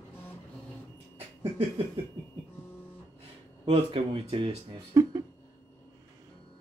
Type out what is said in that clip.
Вот кому интереснее всех.